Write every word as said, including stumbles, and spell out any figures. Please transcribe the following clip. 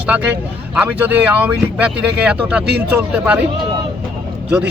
থাকে, আমি যদি এই আওয়ামী লীগ ব্যতি রেখে এতটা দিন চলতে পারি, যদি।